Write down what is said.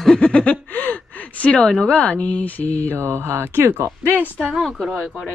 白いのが2、4、6、8、9個。で、下の黒いこれ。